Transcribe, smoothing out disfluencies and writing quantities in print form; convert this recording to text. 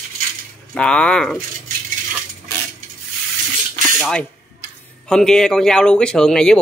Đó. Rồi, hôm kia con giao lưu cái sườn này với.